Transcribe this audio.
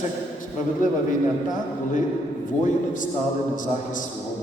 Справедлива війна та, коли воїни встали на захист свого.